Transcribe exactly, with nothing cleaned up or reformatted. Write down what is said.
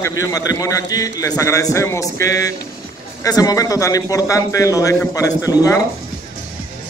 Que pide matrimonio aquí, les agradecemos que ese momento tan importante lo dejen para este lugar.